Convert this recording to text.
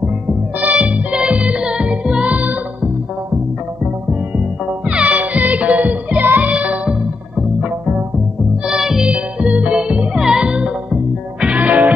My daylight world. I'm like a child, longing to be held.